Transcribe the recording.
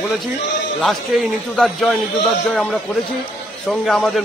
বলেছি লাস্টে এই নিতুদার জয়, নিতুদার জয় আমরা করেছি। সঙ্গে আমাদের।